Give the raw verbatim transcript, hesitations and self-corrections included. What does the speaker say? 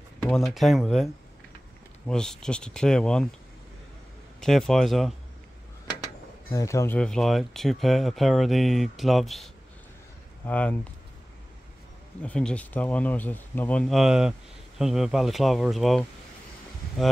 The one that came with it was just a clear one, clear visor, and it comes with like two pair, a pair of the gloves, and I think just that one, or is it another one? Uh, comes with a balaclava as well.